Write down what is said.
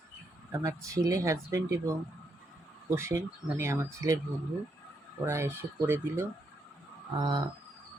আমার ছেলে, হাজব্যান্ড এবং হোসেন, মানে আমার ছেলের বন্ধু, ওরা এসে করে দিল।